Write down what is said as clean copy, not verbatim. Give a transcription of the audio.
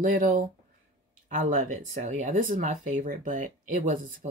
Little. I love it. So yeah, this is my favorite, but it wasn't supposed